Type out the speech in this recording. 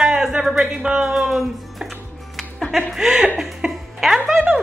Never breaking bones. And by the